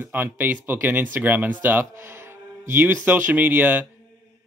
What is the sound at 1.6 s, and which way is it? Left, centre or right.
Music, right.